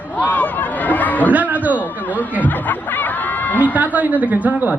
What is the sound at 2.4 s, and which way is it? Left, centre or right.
Snicker, left.